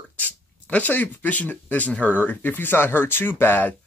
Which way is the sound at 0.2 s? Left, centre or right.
Left.